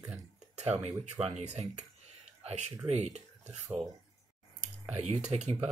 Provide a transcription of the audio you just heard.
You can tell me which one you think I should read of the four. Are you taking part?